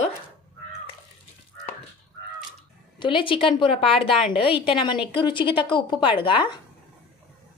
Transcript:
ತುಲೆ chicken ಪೂರ ಪಾಡ್ದಾಂಡ್. ಇತ್ತೆ ನಮ್ಮ ನೆಕ್ ರುಚಿಗೆ ತಕ್ಕ ಉಪ್ಪು ಪಾಡ್ಗ.